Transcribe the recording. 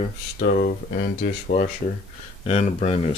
Stove and dishwasher and a brand new